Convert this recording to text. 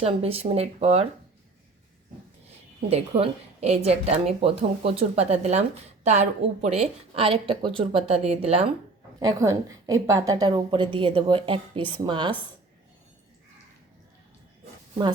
20 minute পর দেখুন, এই যে একটা আমি প্রথম কচুর পাতা দিলাম, তার উপরে আরেকটা কচুর পাতা দিয়ে দিলাম। এখন এই পাতাটার উপরে দিয়ে দেবো এক পিস মাছ।